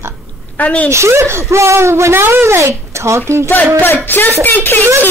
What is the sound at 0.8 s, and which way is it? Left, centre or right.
Speech, right.